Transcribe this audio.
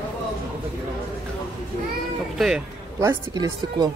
Ух ты, пластик или стекло?